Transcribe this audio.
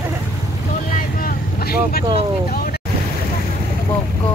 បូកូបូកូ។